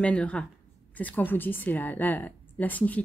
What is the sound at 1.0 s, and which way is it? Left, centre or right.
A woman's voice, left.